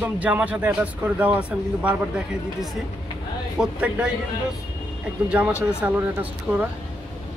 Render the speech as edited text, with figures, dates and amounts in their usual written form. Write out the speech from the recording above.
একদম জামার সাথে অ্যাটাচ করে দেওয়া আছে, আমি কিন্তু বারবার দেখাই দিতেছি। প্রত্যেকটাই কিন্তু একদম জামার সাথে সালোয়ার অ্যাটাচ করা।